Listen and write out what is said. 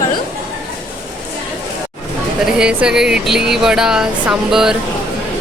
तर हे सगळे इडली, वडा, सांबर.